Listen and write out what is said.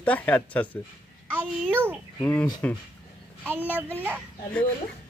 है अच्छा से। आलू। आलू बोलो। आलू बोलो।